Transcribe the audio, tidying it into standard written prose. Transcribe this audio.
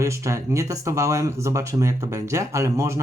Jeszcze nie testowałem, zobaczymy, jak to będzie, ale można.